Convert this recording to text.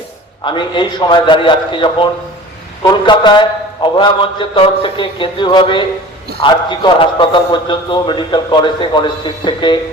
আমি এই সময় দাঁড়িয়ে আজকে যখন কলকাতায় অভয়া মঞ্চের তরফ থেকে কেন্দ্রীয়ভাবে আরজিকর হাসপাতাল পর্যন্ত, মেডিকেল কলেজে, কলেজ স্ট্রিট থেকে।